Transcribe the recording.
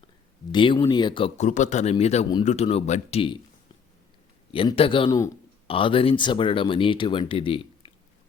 దేవుని యొక్క కృప తన మీద ఉండుటను బట్టి ఎంతగానో ఆదరించబడడం అనేటువంటిది.